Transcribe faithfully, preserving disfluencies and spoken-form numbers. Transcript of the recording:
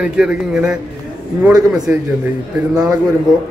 എനിക്ക് ഇടയ്ക്ക് ഇങ്ങനെ ഇങ്ങോട്ടൊക്കെ മെസ്സേജ് അയക്കുന്നുണ്ട്. ഈ പെരുന്നാളൊക്കെ വരുമ്പോൾ.